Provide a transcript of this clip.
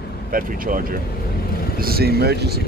Battery charger. This is the emergency.